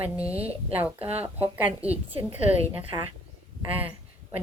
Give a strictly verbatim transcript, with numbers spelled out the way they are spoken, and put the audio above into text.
วันนี้เราก็พบกันอีกเช่นเคยนะคะ อ่าวัน